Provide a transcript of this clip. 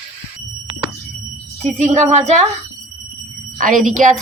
চিচিঙ্গা ভাজা, আর এদিকে আছে।